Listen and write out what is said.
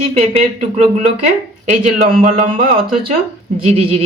পেঁপের টুকরোগুলোকে এই যে লম্বা লম্বা অথচ জিরি জিরি।